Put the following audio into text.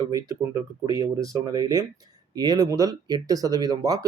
வைத்துக் கொண்டிருக்கக்கூடிய ஒரு சூழ்நிலையிலே 7 முதல் 8% வாக்கு.